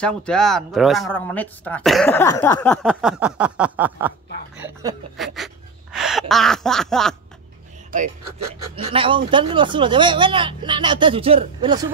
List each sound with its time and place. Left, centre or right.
0.0 s speech: centre
4.6 s a sound: centre
7.9 s speech: right
8.7 s speech: centre